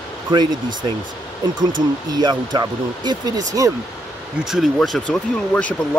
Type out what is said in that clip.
created these things. In kuntum iyyahu ta'budun. If it is Him you truly worship. So if you worship Allah,